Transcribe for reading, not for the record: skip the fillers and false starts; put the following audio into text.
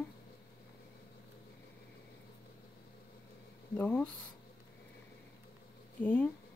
2 y